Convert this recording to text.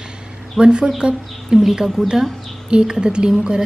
1/4 cup इमली का गूदा, एक अदद लीमू का।